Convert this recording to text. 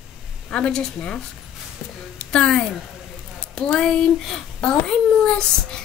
How about just mask? Fine. Blameless.